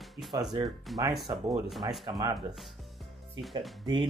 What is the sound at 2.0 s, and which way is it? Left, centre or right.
Speech, centre.